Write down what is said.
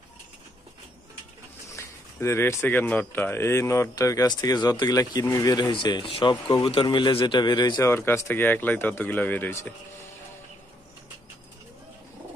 Red second নটটা, এই নটটার কাছ থেকে যতগুলা কিডনি বের হয়েছে, সব কবুতর মিলে যেটা বের হয়েছে ওর কাছ থেকে একলাই ততগুলা বের হয়েছে।